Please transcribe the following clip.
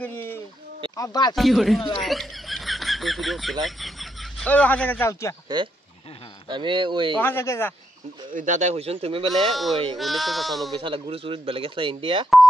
আমার বাচ্চা। তুই চুরি করছিলা? ওই ওখান থেকে যাও। হ্যাঁ, আমি ওই ওখান থেকে যা। ওই দাদা কইছেন তুমি বলে ওই 1995 সালে গুরু চুরিত বেলে গেছলা ইন্ডিয়া।